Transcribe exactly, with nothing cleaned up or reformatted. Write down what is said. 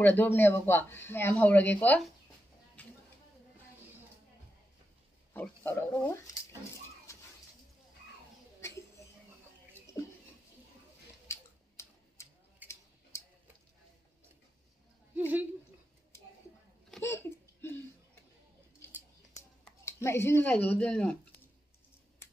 ꯍꯧꯔꯗꯣꯔꯕꯅꯦꯕꯀꯣ ꯃꯌꯥꯝ ꯍꯧꯔꯒꯦꯀꯣ꯫ ꯍꯧꯔꯣ ꯍꯧꯔꯣ ꯍꯧꯔꯣ꯫ ꯃꯥ ꯏꯁꯤꯡ ꯀꯥꯏꯗꯧꯗꯣꯏꯅꯣ?